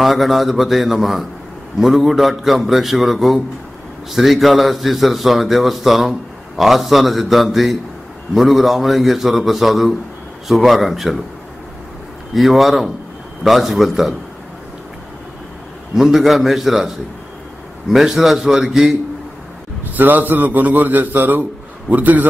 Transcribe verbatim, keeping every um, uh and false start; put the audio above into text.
మహాగణాధిపతే నమః. Mulugu dot com ప్రేక్షకులకు శ్రీకాళహస్తీశ్వర స్వామి దేవస్థానం ఆస్థాన సిద్ధాంతి ములుగు రామలింగేశ్వర ప్రసాదు శుభాకాంక్షలు. ఈ వారం రాశి ఫలితాలు. ముందుగా మేషరాశి. మేషరాశి వారికి స్థిరాస్తులను కొనుగోలు చేస్తారు. వృత్తికి.